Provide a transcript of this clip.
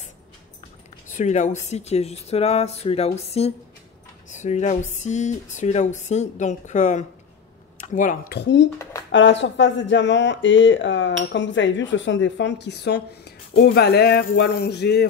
Celui-là aussi qui est juste là, celui-là aussi, celui-là aussi, celui-là aussi. Donc voilà, trou à la surface des diamants et comme vous avez vu, ce sont des formes qui sont ovalaires ou allongées,